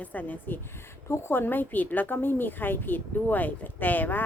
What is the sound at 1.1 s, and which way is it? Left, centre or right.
Speech, left.